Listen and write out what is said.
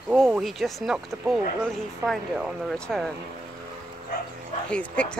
Oh, he just knocked the ball. Will he find it on the return? He's picked